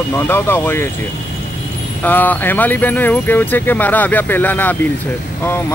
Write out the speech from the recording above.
નોંધાવતા હોઈએ છીએ. હેમાલીબેનનું એવું કહેવું છે કે મારા આવ્યા પહેલાંના આ બિલ છે.